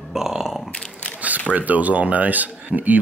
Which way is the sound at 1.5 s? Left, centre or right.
Right.